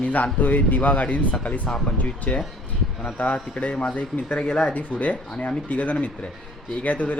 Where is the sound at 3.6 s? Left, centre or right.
Left.